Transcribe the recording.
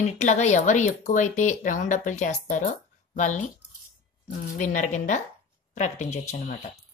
ఇట్లాగా ఎవరు ఎక్కువైతే రౌండ్ అప్లు చేస్తారో వాళ్ళని విన్నర్ కింద ప్రకటించవచ్చు అనమాట.